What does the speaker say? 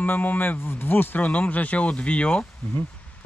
My mamy w dwustrōnōm, że sie ôdwijŏ.